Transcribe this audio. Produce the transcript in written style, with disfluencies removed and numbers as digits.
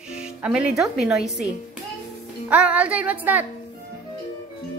Amelie, don't be noisy. Ah, Aldrin, what's that?